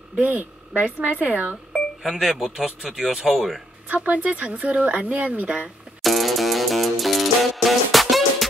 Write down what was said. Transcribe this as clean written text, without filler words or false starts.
네, 말씀하세요. 현대 모터스튜디오 서울. 첫 번째 장소로 안내합니다.